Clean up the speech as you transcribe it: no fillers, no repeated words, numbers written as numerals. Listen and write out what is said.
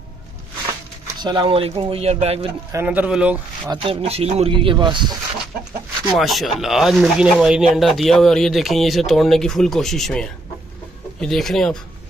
अस्सलाम वालेकुम, we are back with another vlog। आते हैं अपनी सील मुर्गी के पास। माशाअल्लाह आज मुर्गी ने हमारी ने अंडा दिया हुआ है और ये देखें, ये इसे तोड़ने की फुल कोशिश में है। ये देख रहे हैं आप।